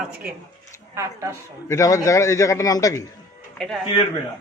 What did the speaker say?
আজকে 8টার সময়। এটা আমার জায়গা, এই জায়গাটার নামটা কি? এটা। তীরের বেড়া।